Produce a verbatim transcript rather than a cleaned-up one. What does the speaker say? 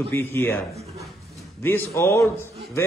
Be here. This old, very